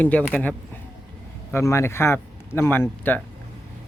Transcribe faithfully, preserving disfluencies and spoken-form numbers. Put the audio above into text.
ขึ้นเยอะเหมือนกันครับ ตอนมาในคราบน้ำมันจะ